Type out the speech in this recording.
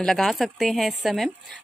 लगा सकते हैं इस समय।